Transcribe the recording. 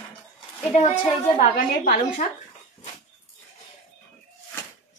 এটা হচ্ছে এই যে বাগানের পালং শাক।